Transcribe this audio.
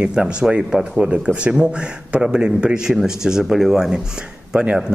Там свои подходы ко всему, проблеме причинности заболеваний. Понятно.